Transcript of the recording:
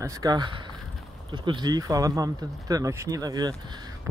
Dneska trošku dřív, ale mám ten noční, takže.